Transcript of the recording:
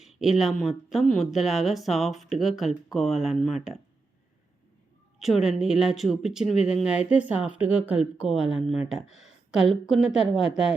ఇలా మొత్తం ముద్దలాగా సాఫ్ట్గా కలుపుకోవాలన్నమాట. చూడండి, ఇలా చూపించిన విధంగా అయితే సాఫ్ట్గా కలుపుకోవాలన్నమాట. కలుపుకున్న తర్వాత.